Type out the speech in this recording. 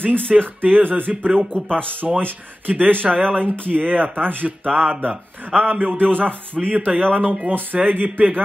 Incertezas e preocupações que deixa ela inquieta, agitada. Ah, meu Deus, aflita, e ela não consegue pegar